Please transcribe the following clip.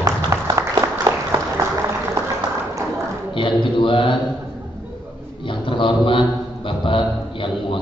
Yang kedua, yang terhormat Bapak yang